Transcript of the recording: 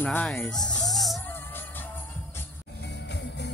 Nice.